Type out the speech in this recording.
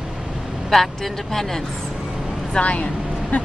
Back to Independence, Zion.